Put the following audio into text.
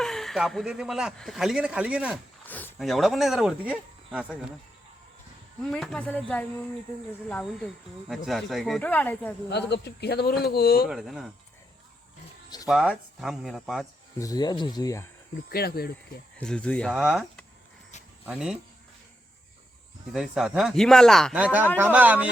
कापू दे ते मला. ते खाली घे ना, खाली घे ना. एवढा पण नाही, जरा वरती घे. हा, असा घे ना. मीठ मसाले जाय, मग मी इथून तसं लावून ठेवतो. अच्छा, असं आहे काय? फोटो काढायचा तुला. आज गपचूप खिशात भरू नको. फोटो काढायचा ना. पाच, थांब, मला पाच. झुझुया झुझुया. डुबके टाकूया, डुबके. झुझुया. सहा आणि इथे सात. हा. हिमाला. नाही, थांब थांबा आम्ही.